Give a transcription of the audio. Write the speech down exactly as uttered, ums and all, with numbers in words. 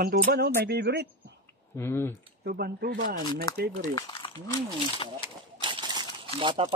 Tuban, oh, my favorite. Mm. Tuban-tuban, my favorite. Mm, sarap. Bata pa.